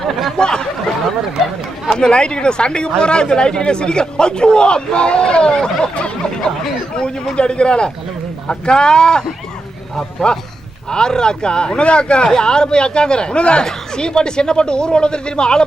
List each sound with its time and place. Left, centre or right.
0.3 s speech: left
2.0 s a man's voice: left
5.5 s a sound: left
7.3 s a man's voice: left
13.7 s speech: left